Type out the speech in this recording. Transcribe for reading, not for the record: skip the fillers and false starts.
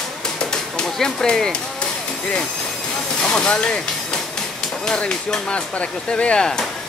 Como siempre, miren, vamos a darle una revisión más para que usted vea.